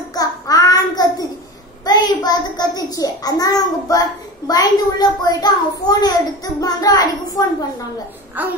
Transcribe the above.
ஆண் கத்துச்சு, பேய் பார்த்து கத்துச்சு. அதனால அவங்க பயந்து உள்ள போயிட்டு அவங்க போனை எடுத்து மந்திரவாதிக்கு ஃபோன் பண்றாங்க. அவங்க.